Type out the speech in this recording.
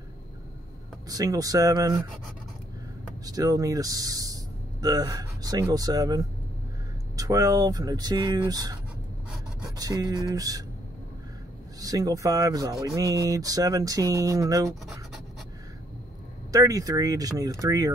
Single 7. Still need the single 7. 12, no twos. No twos. Single 5 is all we need. 17, nope. 33, just need a 3 or